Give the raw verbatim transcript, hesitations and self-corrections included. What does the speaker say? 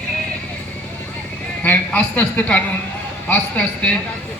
হ্যাঁ, আস্তে আস্তে টানুন, আস্তে আস্তে।